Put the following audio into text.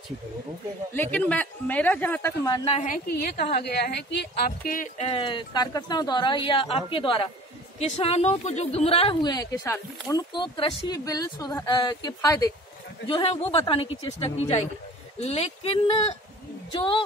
लेकिन मेरा जहां तक मानना है कि ये कहा गया है कि आपके कार्यकर्ताओं द्वारा या आपके द्वारा किसानों को जो गुमराह हुए हैं किसान, उनको कृषि बिल के फायदे जो है वो बताने की चेष्टा की जाएगी। लेकिन जो